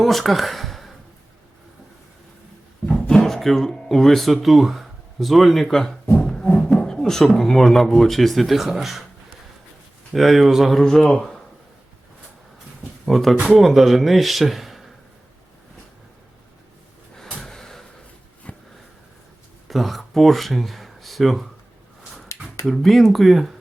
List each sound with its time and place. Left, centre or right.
0.0 s a sound: centre
2.8 s a sound: centre
4.4 s speech: centre
6.2 s music: centre
6.7 s beatboxing: centre
7.3 s speech: centre
10.1 s speech: centre
10.8 s speech: centre
13.1 s speech: centre
17.3 s gasp: centre
18.5 s a sound: left
19.6 s speech: centre
22.7 s speech: centre